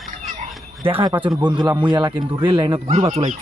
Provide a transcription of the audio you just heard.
দেখাই পাচন বন্ধুলা, মুই এলা কিন্তু রেল লাইনত ঘুরবা চলাইছু।